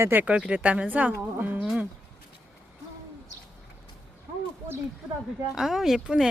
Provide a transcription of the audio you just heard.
될 걸 그랬다면서? 어. 아유, 꽃 이쁘다, 그죠? 아우, 예쁘네.